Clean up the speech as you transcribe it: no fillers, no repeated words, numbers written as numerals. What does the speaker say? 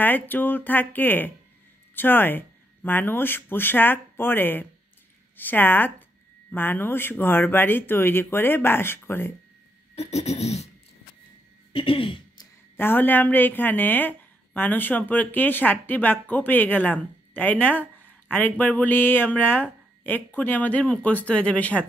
চুল থাকে। 6, মানুষ পোশাক পরে। 7, মানুষ ঘরবাড়ি তৈরি করে বাস করে। তাহলে আমরা এখানে মানুষ সম্পর্কে 7টি বাক্য পেয়ে গেলাম, তাই না? আরেকবার বলি আমরা, এক্ষুনি আমাদের মুখস্থ হয়ে যাবে 7।